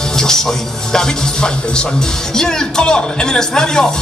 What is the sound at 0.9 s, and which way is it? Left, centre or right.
Music, centre.